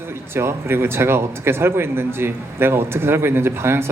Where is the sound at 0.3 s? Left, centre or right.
Right.